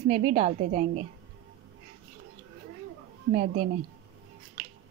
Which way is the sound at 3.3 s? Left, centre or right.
Right.